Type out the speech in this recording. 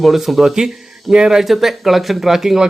സ്വന്തമാക്കി. ഞായറാഴ്ചത്തെ collection tracking.